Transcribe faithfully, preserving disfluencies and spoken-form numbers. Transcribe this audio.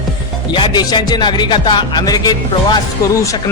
या देशांचे नागरिक आता अमेरिकेत प्रवास करू शकणार.